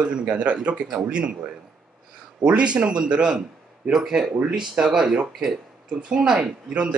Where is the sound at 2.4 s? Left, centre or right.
Right.